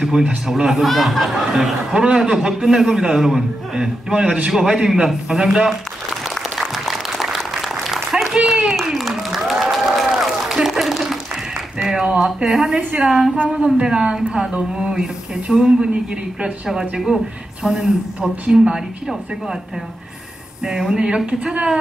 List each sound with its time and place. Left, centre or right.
0.5 s a man's voice: centre
6.3 s applause: centre
11.8 s a sound: centre
12.4 s a man's voice: centre
16.9 s a man's voice: centre
20.6 s a man's voice: centre